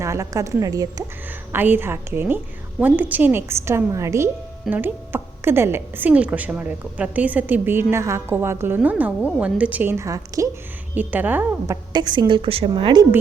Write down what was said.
ನಾಲ್ಕಾದರೂ ನಡೆಯುತ್ತೆ, 5 ಹಾಕಿದ್ದೀನಿ. ಒಂದು ಚೈನ್ ಎಕ್ಸ್ಟ್ರಾ ಮಾಡಿ ನೋಡಿ, ಪಕ್ಕದಲ್ಲೇ ಸಿಂಗಲ್ ಕ್ರೋಶೆ ಮಾಡಬೇಕು. ಪ್ರತಿ ಸತಿ ಬೀಡನ್ನ ಹಾಕುವಾಗಲೂ ನಾವು ಒಂದು ಚೈನ್ ಹಾಕಿ ಈ ಥರ ಬಟ್ಟೆಗೆ ಸಿಂಗಲ್ ಕ್ರೋಶೆ ಮಾಡಿ.